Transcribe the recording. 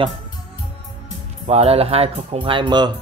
Và đây là 2002M.